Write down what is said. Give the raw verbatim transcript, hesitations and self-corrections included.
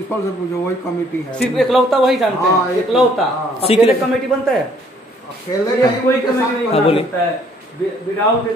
Principal से पूछो, वही कमेटी है। सिर्फ एकलौता वही जानते हैं, हाँ, एक- एकलौता। हाँ। अकेले कमेटी बनता है, अकेले नहीं, कोई कमेटी नहीं बना हाँ, बोलिए। सकता है विदाउट।